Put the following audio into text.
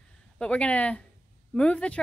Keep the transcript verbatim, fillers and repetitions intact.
But we're gonna move the truck.